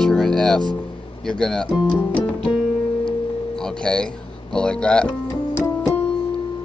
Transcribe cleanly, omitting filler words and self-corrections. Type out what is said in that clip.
You're in F. You're gonna, okay, go like that.